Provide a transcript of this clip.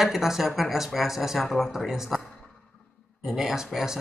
Kita siapkan SPSS yang telah terinstal. Ini SPSS.